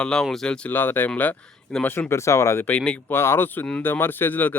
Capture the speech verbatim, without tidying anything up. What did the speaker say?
உங்களுக்கு சேல்ஸ் இல்லாத டைமில் இந்த மஷ்ரூம் பெருசாக வராது. இப்போ இன்றைக்கி இப்போ ஹார்வெஸ்ட் இந்த மாதிரி ஸ்டேஜில் இருக்க.